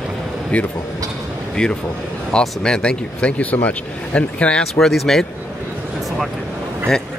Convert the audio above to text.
Beautiful. Beautiful. Awesome, man. Thank you. Thank you so much. And can I ask where are these made? In Slovakia.